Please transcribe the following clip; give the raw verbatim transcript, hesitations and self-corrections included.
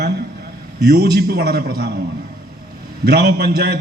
യോജിപ്പ് വളരെ പ്രധാനമാണ്. ഗ്രാമപഞ്ചായത്ത്.